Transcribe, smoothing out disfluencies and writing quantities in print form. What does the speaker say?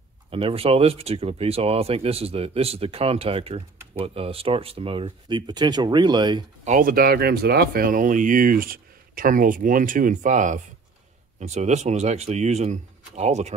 I never saw this particular piece. Oh, I think this is the contactor, what starts the motor. The potential relay, all the diagrams that I found only used terminals 1, 2, and 5. And so this one is actually using all the